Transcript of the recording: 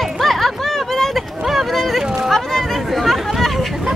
前危ないので、前危ないので、危ないので、危ないので。